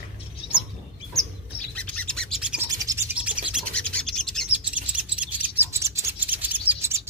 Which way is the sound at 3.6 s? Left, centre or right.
Centre.